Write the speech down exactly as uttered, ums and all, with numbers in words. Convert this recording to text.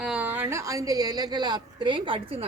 ആണ് അതിന്റെ ഇലകൾ അത്രയും കടിച്ച്.